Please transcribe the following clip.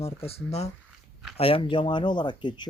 Arkasında Ayam Cemani olarak geçiyor.